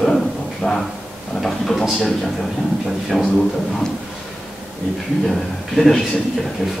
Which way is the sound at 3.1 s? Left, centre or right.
Centre.